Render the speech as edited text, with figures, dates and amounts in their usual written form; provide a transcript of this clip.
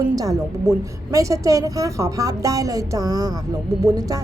ญจ้าหลวงปู่บุญไม่ชัดเจนนะคะ ขอภาพได้เลยจ้าหลวงปู่บุญนะจ้า